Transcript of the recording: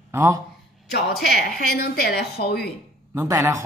啊？招财还能带来好运。能带来好。